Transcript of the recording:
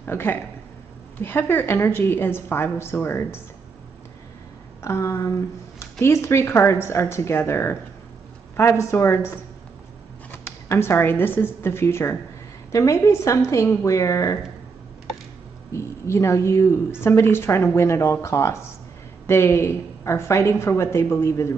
Okay, we have your energy as Five of Swords. These three cards are together. Five of Swords. I'm sorry, this is the future. There may be something where, you know, somebody's trying to win at all costs. They are fighting for what they believe is